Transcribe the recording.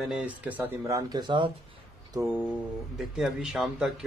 मैंने इसके साथ, इमरान के साथ। तो देखते हैं अभी शाम तक।